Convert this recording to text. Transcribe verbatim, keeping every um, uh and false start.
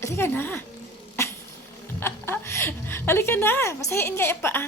Halika na. Halika na. Masahiin nga yung paa.